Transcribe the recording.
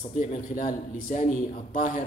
يستطيع من خلال لسانه الطاهر.